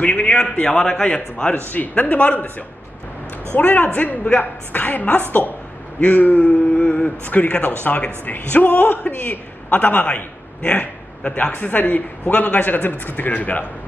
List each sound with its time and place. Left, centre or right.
0.0 s a man's voice: left
0.6 s a man's voice: centre
1.3 s a woman's voice: left
3.5 s a woman's voice: left